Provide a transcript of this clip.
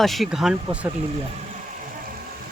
अशी घाण पसरलेली आहे.